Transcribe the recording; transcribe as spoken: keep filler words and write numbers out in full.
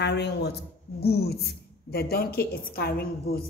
Carrying what? Goods. The donkey is carrying goods.